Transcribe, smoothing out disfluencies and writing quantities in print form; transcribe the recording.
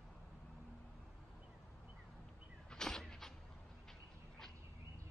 (no speech)